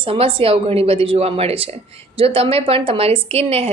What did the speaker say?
સમસ્યાઓ ઘણી બધી જોવા મળે છે. જો તમે પણ તમારી સ્કિનને